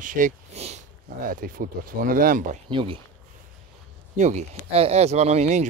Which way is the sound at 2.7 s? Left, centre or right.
Right.